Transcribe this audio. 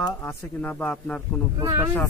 আছে কিনা বা আপনার কোনো প্রত্যাশা?